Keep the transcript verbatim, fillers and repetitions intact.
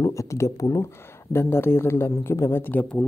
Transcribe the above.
eh, tiga puluh, dan dari real diamond cube dapat tiga puluh.